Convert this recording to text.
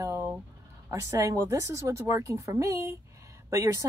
Are saying, well, this is what's working for me, but you're